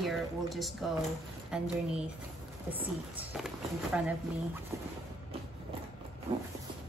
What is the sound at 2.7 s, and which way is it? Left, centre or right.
Speech, centre.